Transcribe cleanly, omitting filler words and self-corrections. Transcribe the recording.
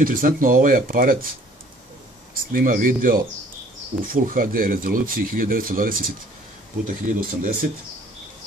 Interesantno, ovaj aparat snima video u Full HD rezoluciji 1920 x 1080.